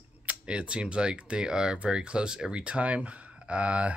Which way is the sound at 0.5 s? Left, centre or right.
Right.